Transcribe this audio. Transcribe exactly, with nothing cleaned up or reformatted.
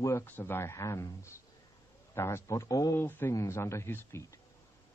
Works of thy hands. Thou hast put all things under his feet.